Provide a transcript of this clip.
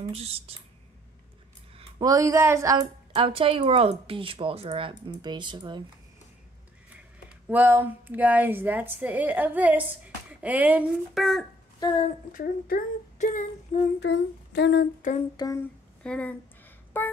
Well, you guys, I'll tell you where all the beach balls are at, basically. Well, guys, that's the it of this. And burnt.